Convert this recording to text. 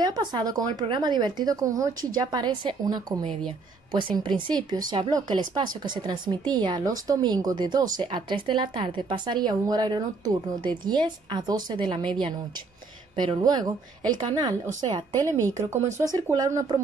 Que ha pasado con el programa Divertido con Jochy ya parece una comedia, pues en principio se habló que el espacio que se transmitía los domingos de 12 a 3 de la tarde pasaría a un horario nocturno de 10 a 12 de la medianoche. Pero luego el canal, o sea Telemicro, comenzó a circular una promoción.